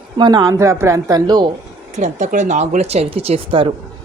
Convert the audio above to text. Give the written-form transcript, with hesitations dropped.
మన ఆంధ్ర ప్రాంతంలో ఇక్కడంతా కూడా నాగుల చవితి చేస్తారు.